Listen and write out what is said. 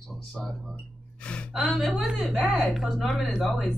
On the sideline. It wasn't bad. Coach Norman is always